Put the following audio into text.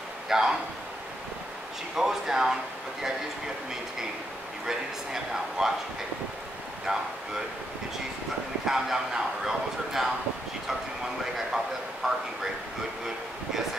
Down. She goes down, but the idea is we have to maintain it. Be ready to snap down. Watch. Okay. Down. Good. And she's in the calm down now. Her elbows are down. She tucked in one leg. I caught that at the parking brake. Good, good. Yes, I